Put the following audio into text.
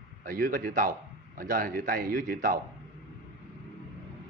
Ở dưới có chữ Tàu, ở trên chữ Tây, ở dưới chữ Tàu.